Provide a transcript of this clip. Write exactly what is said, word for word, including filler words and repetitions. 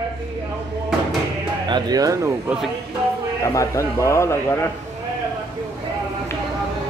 Adriano conseguiu, tá matando bola agora.